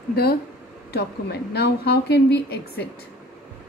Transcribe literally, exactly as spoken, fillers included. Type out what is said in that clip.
The document. Now how can we exit?